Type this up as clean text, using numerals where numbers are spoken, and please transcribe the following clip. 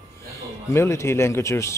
Multi-languages.